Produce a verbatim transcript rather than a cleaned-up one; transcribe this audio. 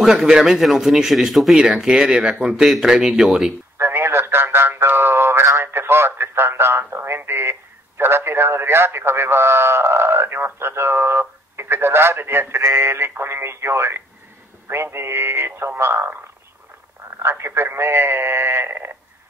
Luca che veramente non finisce di stupire, anche ieri era con te tra i migliori. Danilo sta andando veramente forte, sta andando, quindi già la Tirreno Adriatico aveva dimostrato di pedalare, di essere lì con i migliori, quindi insomma anche per me.